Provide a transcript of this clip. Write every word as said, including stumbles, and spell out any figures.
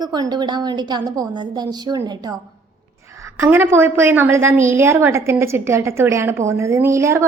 കൊണ്ടുവിടാൻ വേണ്ടിയിട്ടാണ് പോകുന്നത്. ധൻഷു ഉണ്ട് കേട്ടോ. അങ്ങനെ പോയി പോയി നമ്മളിതാ നീലിയാർ കോട്ടത്തിന്റെ ചുറ്റുവട്ടത്തൂടെയാണ് പോകുന്നത്. നീലിയാർ.